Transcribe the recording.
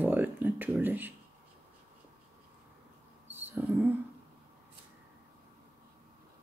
Wollt natürlich. So.